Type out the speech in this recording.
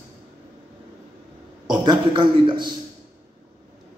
Of the African leaders.